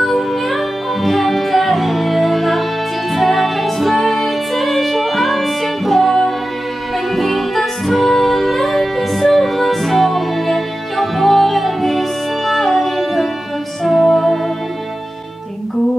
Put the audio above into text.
Sjunga om Katarina till trädklangsflöjter och allt barn. Men vindens toner blir solens sånger, jag bara lyssnar i Björkholmsån. Det går.